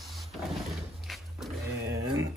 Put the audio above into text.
And